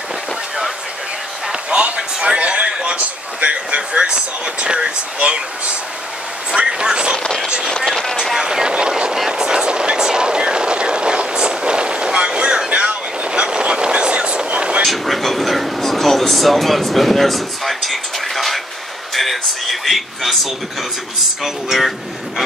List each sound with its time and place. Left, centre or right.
1.5 s a sound: right
2.2 s speech: right
6.5 s speech: right
7.8 s speech: centre
8.4 s speech: centre
12.6 s vehicle: right
13.3 s speech: right
14.8 s speech: centre